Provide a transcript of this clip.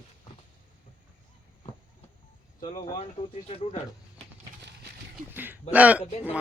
ચલો, 1 2 3 સ્ટાર્ટ, ઉડાડો. લે.